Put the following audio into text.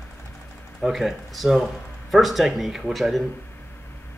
Okay, so first technique, which I didn't